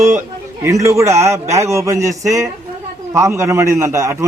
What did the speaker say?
ఇంట్లో కూడా bag open చేస్తే పాము కనబడిందంట. అటువంటి.